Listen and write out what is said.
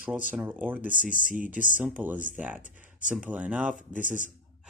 Center or the CC. Just simple as that. Simple enough. This is